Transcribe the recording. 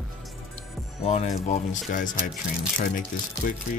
We're on an Evolving Skies hype train. Let's try to make this quick for you.